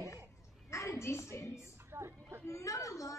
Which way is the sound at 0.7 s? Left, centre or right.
Left.